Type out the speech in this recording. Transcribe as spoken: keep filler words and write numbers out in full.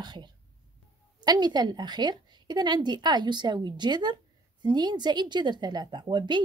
المثال الأخير، إذا عندي A يساوي جذر اثنين زائد جذر ثلاثة و B.